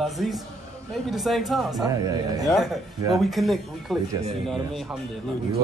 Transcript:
Aziz, maybe the same times, huh? Yeah. But we connect, we click. You know what I mean? Alhamdulillah.